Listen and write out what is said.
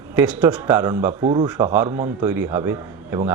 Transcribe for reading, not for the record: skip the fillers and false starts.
Testosterone বা পুরুষ hormone তৈরি হবে এবং।